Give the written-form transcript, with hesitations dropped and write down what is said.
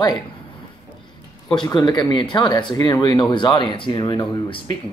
White. Of course, you couldn't look at me and tell that, so he didn't really know his audience. He didn't really know who he was speaking.